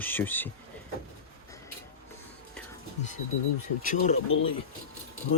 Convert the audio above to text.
Що всі. Ось я дивився, вчора були.